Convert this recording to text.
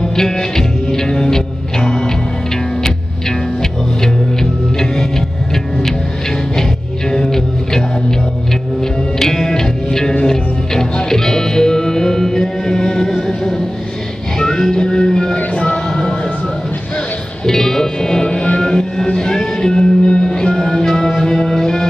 Man, hater of God, lover of man, hater of God, lover of man, hater of God, lover of man, hater of God, lover of.